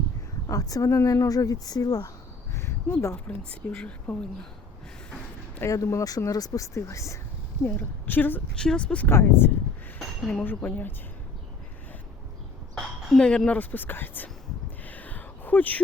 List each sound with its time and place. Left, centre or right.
0.4 s speech: left
3.2 s speech: centre
5.6 s speech: left
7.6 s a woman's voice: left
8.5 s speech: centre
9.0 s a woman's voice: left
10.0 s clink: centre
10.4 s a woman's voice: left
12.7 s speech: centre; by 14.3 s left
14.8 s a sound: centre